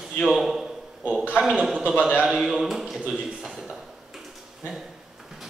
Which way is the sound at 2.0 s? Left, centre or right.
Centre.